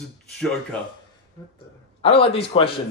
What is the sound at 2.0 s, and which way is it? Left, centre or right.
Speech, left.